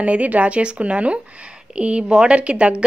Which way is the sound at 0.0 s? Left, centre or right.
Right.